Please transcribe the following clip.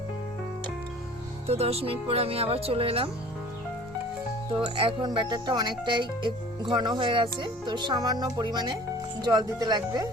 তো 10 মিনিট পরে আমি আবার চলে এলাম। তো এখন ব্যাটারটা অনেকটাই ঘন হয়ে গেছে, তো সামান্য পরিমাণে জল দিতে লাগবে।